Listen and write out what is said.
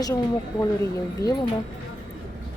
Бежевому кольорі, є в білому.